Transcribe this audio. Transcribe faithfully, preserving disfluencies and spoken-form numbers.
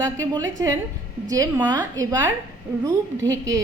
বলেছেন যে মা এবার রূপ ঢেকে।